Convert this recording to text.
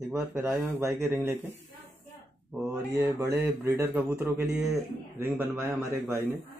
एक बार फिर आए हूँ एक भाई के रिंग लेके, और ये बड़े ब्रीडर कबूतरों के लिए रिंग बनवाया हमारे एक भाई ने।